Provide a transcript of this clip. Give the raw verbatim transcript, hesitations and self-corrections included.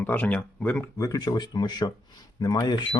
Навантаження вим- виключилось, тому що немає що.